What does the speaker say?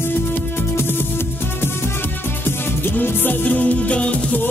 Друг за другом.